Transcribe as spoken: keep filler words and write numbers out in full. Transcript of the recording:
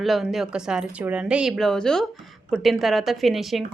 ఉంది, ఒక్కసారి చూడండి. ఈ బ్లౌజు కుట్టిన తర్వాత ఫినిషింగ్.